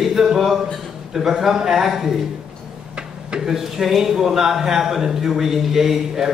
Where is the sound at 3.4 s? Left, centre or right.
Centre.